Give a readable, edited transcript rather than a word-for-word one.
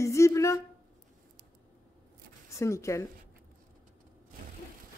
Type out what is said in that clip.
Lisible. C'est nickel.